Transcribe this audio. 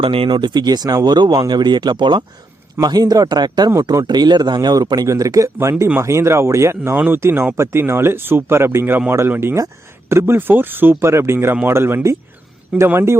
உடனே நோட்டிஃபிகேஷனாக வரும். வாங்க வீடியோக்கில் போகலாம். மஹேந்திரா டிராக்டர் மற்றும் ட்ரெய்லர் தாங்க விற்பனைக்கு வந்திருக்கு. வண்டி மஹேந்திராவுடைய 444 சூப்பர் அப்படிங்கிற மாடல் வண்டிங்க. 444 சூப்பர் அப்படிங்கிற மாடல் வண்டி. இந்த வண்டி.